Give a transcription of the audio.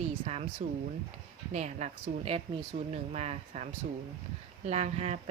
430เนี่ยหลัก0แอดมี01มา30ล่าง